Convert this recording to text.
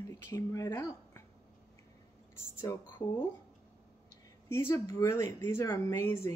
And it came right out. It's still cool. These are brilliant. These are amazing.